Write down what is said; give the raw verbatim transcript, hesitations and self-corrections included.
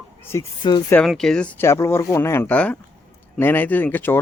Six seven kgs చేపల వరకు ఉన్నాయంట. నేనైతే ఇంకా చూడ.